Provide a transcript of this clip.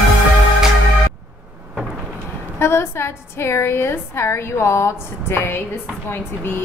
Hello Sagittarius, how are you all today? This is going to be